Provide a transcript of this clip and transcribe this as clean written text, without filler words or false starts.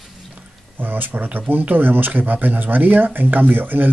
Vamos por otro punto, vemos que apenas varía. En cambio, en el